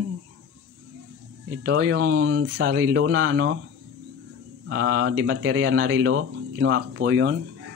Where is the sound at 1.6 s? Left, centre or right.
Right.